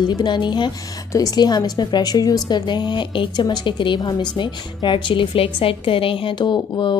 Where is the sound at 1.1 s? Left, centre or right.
Left.